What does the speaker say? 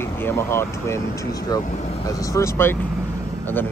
Yamaha twin two-stroke as his first bike, and then an